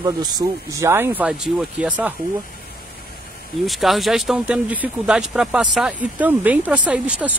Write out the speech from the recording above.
Do Sul já invadiu aqui essa rua e os carros já estão tendo dificuldade para passar e também para sair do estacionamento.